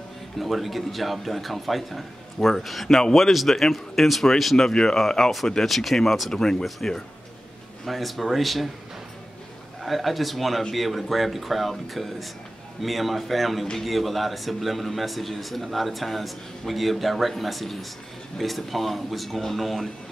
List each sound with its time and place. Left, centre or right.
0.4 s speech: centre
6.3 s speech: centre
7.8 s speech: centre
9.8 s speech: centre